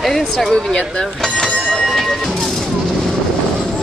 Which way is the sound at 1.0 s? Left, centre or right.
Centre.